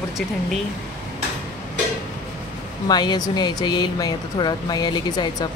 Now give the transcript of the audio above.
थंडी. माई अजून यायच्या, येईल माई आता थोडा. माई आले की जायचं.